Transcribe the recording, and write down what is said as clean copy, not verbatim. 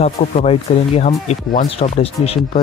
आपको प्रोवाइड करेंगे हम एक one stop destination पर।